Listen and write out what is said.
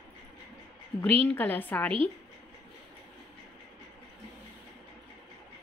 Green colour sari.